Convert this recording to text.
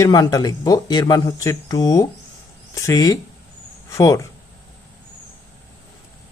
এর মানটা লিখব, এর মান হচ্ছে 2 3 4।